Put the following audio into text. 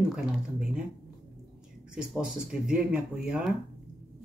No canal também, né? Vocês possam se inscrever, me apoiar.